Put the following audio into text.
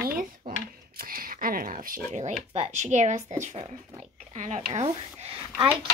Well, I don't know if she's really, but she gave us this for, like, I don't know. I